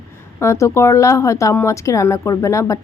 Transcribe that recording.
তো করলা হয়তো আম্মু আজকে রান্না করবে না, বাট।